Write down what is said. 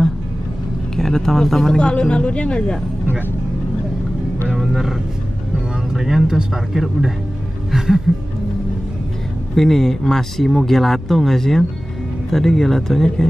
Kayak ada taman-taman gitu. Alun-alunnya nggak, Za? Enggak. Bener-bener nemu angkringan terus parkir udah. Ini Massimo Gelato nggak sih ya? Tadi gelatonya kayak.